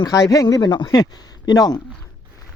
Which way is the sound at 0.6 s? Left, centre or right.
Left.